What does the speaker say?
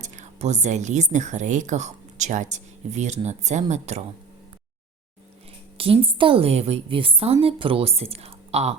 По залізних рейках мчать. Вірно, це метро. Кінь сталевий вівса не просить, а